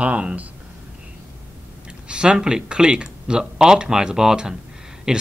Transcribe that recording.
Simply click the Optimize button. It